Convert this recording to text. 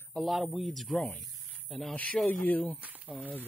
A lot of weeds growing. And I'll show you.